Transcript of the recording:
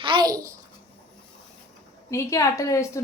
Hi. నీకే అట్టలు వేస్తున్నా.